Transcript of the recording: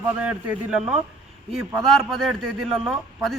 17 తేదీలలో ఈ 16, 17 తేదీలలో 10